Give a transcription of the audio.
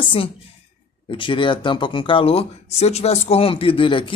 Assim. Eu tirei a tampa com calor. Se eu tivesse corrompido ele aqui,